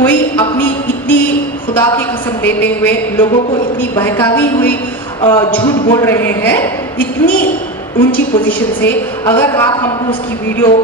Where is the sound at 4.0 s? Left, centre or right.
Centre.